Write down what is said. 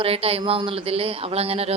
കുറേ ടൈം ആവുന്നുള്ളതിൽ അവളങ്ങനെ.